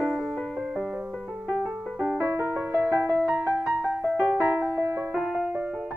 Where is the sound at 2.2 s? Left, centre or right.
Right.